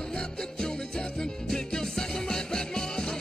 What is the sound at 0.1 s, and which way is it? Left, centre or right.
Music, centre.